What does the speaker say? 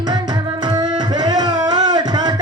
மண்டபமோ.